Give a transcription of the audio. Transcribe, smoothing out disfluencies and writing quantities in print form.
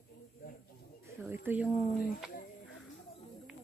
So, ito yung